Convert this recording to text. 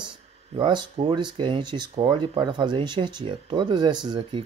E as cores que a gente escolhe para fazer a enxertia. Todas essas aqui